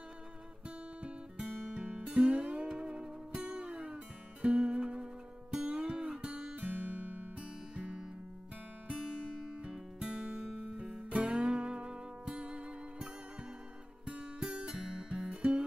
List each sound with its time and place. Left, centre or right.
1.7 s music: right
7.7 s music: right
9.7 s music: right
14.4 s music: right